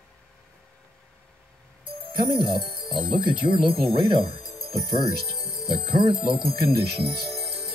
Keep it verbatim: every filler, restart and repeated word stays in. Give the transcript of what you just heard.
Coming up, a look at your local radar. But first, the current local conditions.